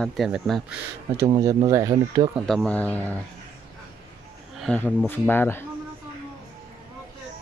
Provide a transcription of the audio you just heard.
Tiền Việt Nam. Nói chung là nó rẻ hơn trước khoảng tầm 1/3 rồi.